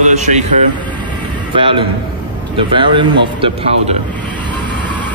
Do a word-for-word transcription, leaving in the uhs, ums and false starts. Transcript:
Shaker volume, the volume of the powder.